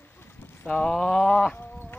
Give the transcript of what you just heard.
So.